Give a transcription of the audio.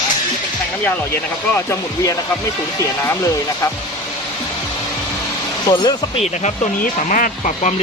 นี่เป็นแทงน้ำยาหล่อเย็นนะครับ ก็จะหมุนเวียนนะครับ ไม่สูญเสียน้ำเลยนะครับ ส่วนเรื่อง speed นะครับ ตัวนี้สามารถปรับความเร็ว